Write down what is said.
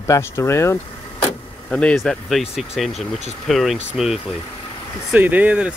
Bashed around, and there's that V6 engine, which is purring smoothly. You can see there that it's